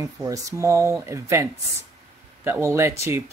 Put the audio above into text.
For small events that will let you